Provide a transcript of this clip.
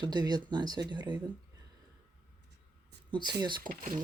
119 гривень. Оце я скупила.